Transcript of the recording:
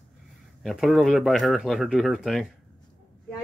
Yeah, put it over there by her. Let her do her thing.